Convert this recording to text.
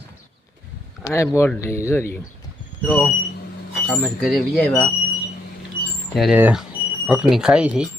આ બોર્ડ જર્યું. મિત્રો, કામે ઘરે વી આવ્યા ત્યારે અગ્નિ ખાઈ છે.